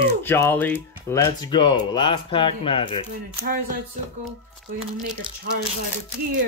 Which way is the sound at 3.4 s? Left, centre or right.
Right.